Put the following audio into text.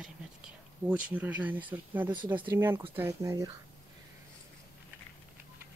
Ребятки, очень урожайный сорт. Надо сюда стремянку ставить наверх.